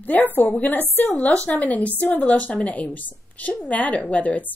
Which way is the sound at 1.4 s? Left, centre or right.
Left.